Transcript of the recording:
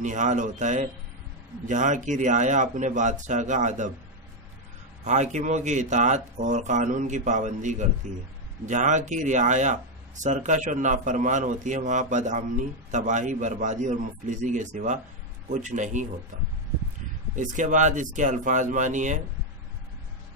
निहाल होता है जहाँ की रियाया अपने बादशाह का अदब, हाकिमों की इताअत और कानून की पाबंदी करती है। जहाँ की रियाया सरकश और नाफरमान होती है, वहाँ बदअमनी, तबाही, बर्बादी और मुफलिसी के सिवा कुछ नहीं होता। इसके बाद इसके अल्फाज मानी है।